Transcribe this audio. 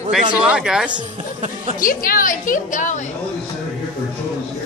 Thanks a lot, guys. Keep going, keep going.